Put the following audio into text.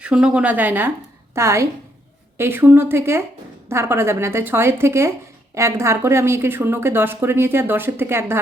শূন্য গোনা যায় না, তাই এই শূন্য থেকে ধার করা যাবে না। তাই 6-এর থেকে এক ধার করে আমি একে শূন্যকে 10 করে নিয়েছি, আর 10-এর থেকে এক ধার।